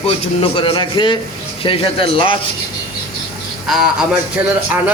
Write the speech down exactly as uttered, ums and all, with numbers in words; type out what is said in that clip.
পরিচ্ছন্ন করে রাখে। সেই সাথে লাস্ট আমার ছেলের আনা।